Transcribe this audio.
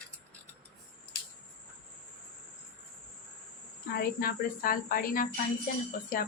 આ રીતના આપણે સાલ પાડી નાખવાની છે ને પછી.